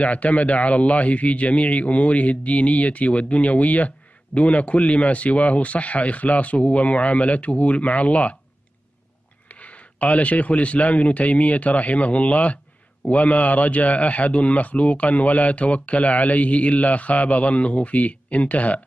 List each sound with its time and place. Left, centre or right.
0.0 s speech: left
9.5 s speech: left